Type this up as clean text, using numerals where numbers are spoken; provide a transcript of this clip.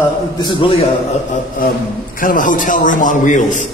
This is really a kind of a hotel room on wheels.